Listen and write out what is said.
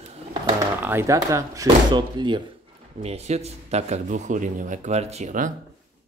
Айдата 600 лир в месяц, так как двухуровневая квартира.